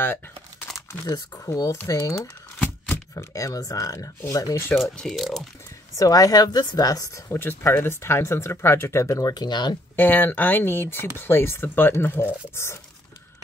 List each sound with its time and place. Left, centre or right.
1.0 s speech: left
3.2 s speech: left
5.0 s speech: centre
5.9 s speech: left
7.2 s speech: left
9.2 s speech: left
9.9 s speech: left